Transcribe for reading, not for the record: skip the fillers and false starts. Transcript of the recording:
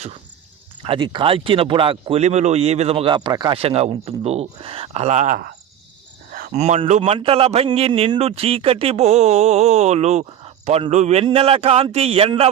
అది కాల్చినప్పుడు ఆ కొలిమిలో ఏ విధముగా ప్రకాశంగా ఉంటుందో అలా మండు మంటల భంగి నిండు చీకటి బోలు పండు వెన్నెల కాంతి ఎండ.